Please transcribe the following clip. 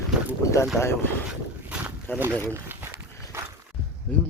Pupuntahan tayo. Sana meron. Ayun.